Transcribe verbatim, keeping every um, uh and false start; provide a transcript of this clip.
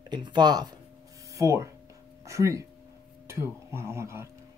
In five, four, three, two, one. Oh my god.